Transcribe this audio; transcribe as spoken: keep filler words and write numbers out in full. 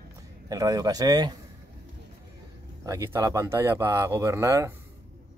El radiocasete. Aquí está la pantalla para gobernar.